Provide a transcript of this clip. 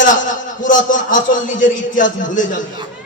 পুরাতন আসল নিজের ইতিহাস ভুলে যাবে।